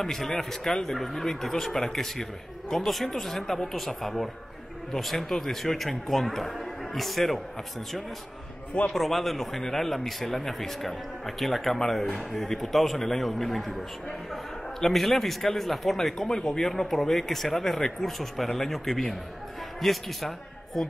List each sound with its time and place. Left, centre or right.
0.0 s a man's voice: centre
8.9 s a man's voice: centre